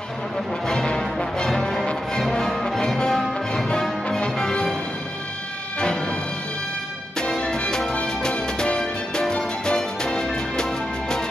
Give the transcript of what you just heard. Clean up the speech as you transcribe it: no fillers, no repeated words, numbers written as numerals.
(no speech)